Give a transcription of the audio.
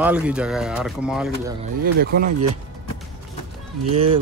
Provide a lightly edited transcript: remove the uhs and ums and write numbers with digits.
कमाल की जगह है यार, कमाल की जगह है। ये देखो ना, ये।